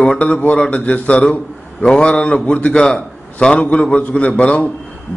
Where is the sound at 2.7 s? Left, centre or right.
Centre.